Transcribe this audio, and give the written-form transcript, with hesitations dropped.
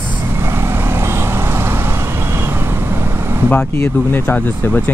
बाकी ये दुगने चार्जेस से बचेंगे।